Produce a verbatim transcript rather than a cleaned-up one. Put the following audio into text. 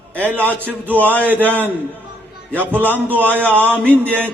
El açıp dua eden, yapılan duaya amin diyen.